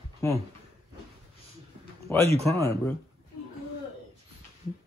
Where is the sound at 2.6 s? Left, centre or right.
Centre.